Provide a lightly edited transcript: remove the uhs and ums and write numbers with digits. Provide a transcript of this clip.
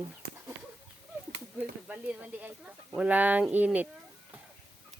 Walang init.